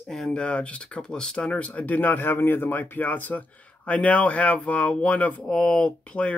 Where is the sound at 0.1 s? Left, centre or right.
Centre; by 2.8 s left.